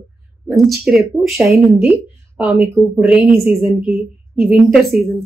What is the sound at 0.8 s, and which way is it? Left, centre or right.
A woman's voice, centre.